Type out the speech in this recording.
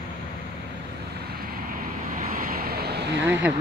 I have